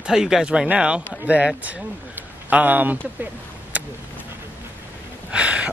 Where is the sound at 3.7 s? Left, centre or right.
Centre.